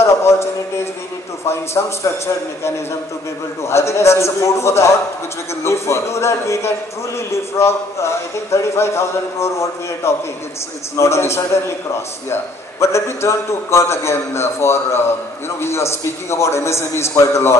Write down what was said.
Opportunities, we need to find some structured mechanism to be able to harness. I think that's a food for thought which we can look for. If we do that, we can truly leapfrog, I think 35,000 crore what we are talking. It's not an issue. Certainly cross. Yeah. But let me turn to Kurt again for, you know, we are speaking about MSMEs quite a lot.